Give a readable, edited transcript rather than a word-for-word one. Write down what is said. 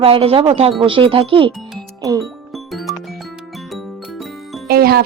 বাইরে যাব, থাক বসেই থাকি। এই এই হাফ।